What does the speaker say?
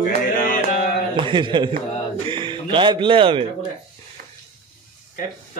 Kaip le હવે.